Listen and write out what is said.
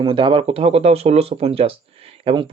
মধ্যে, আবার কোথাও কোথাও 1650 এবং।